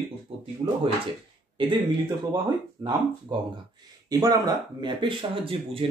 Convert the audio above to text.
উৎপত্তিগুলো হয়েছে। এদের মিলিত প্রবাহই নাম গঙ্গা। এবার আমরা ম্যাপের সাহায্যে বুঝে।